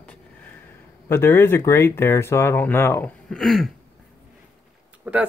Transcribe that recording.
But there is a grate there, so I don't know. But that's